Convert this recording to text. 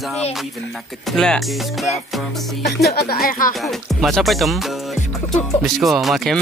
Le. Ma chápai tong? Bisko, ma khe.